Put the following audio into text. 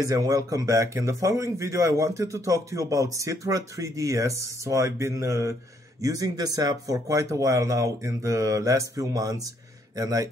And welcome back. In the following video, I wanted to talk to you about Citra 3DS. So I've been using this app for quite a while now in the last few months, and I